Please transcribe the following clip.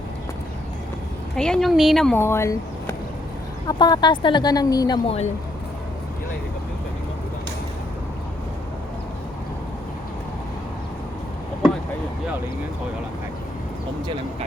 Ayan yung Nina Mall. Apakataas talaga ng Nina Mall. 以你哋個標準應該好多人。我幫你睇完之後，你已經錯咗啦，係。我唔知你有冇計。